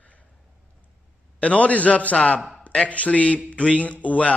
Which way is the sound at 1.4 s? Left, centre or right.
Left.